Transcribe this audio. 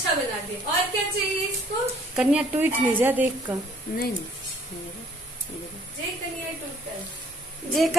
अच्छा बना दे। और क्या चाहिए इसको? कन्या टूट नहीं जाए देख कर। नहीं नहीं। जे कन्या टूटल। जे।